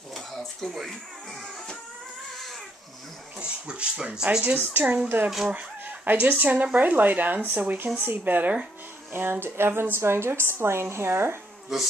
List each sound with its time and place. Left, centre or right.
0.1 s a sound: centre
3.3 s speech: right
4.6 s speech: right
9.1 s a woman's voice: right